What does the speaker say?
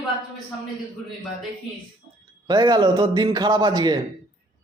বাথরুমের সামনে দিয়ে ঘুরবি বা দেখিস। হয়ে গেল তোর দিন খারাপ আজকে।